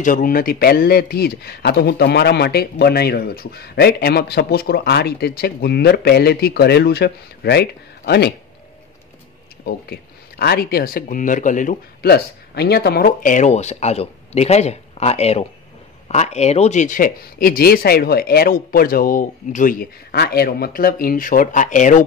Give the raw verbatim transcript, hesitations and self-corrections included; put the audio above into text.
જરૂર નથી, પહેલેથી જ આ તો હું તમારા માટે બનાવી રહ્યો છું, રાઈટ? એમાં સપોઝ કરો આ રીતે જ છે, ગુંદર પહેલેથી કરેલું છે, રાઈટ? અને ઓકે, આ રીતે હશે ગુંદર કરેલું. પ્લસ અહીંયા તમારો એરો હશે. આ જો દેખાય છે આ એરો, આ એરો જે છે એ જે સાઈડ હોય એરો ઉપર જવો જોઈએ. આ એરો મતલબ ઇન શોર્ટ આ એરો.